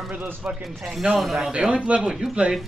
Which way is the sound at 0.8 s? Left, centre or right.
Centre.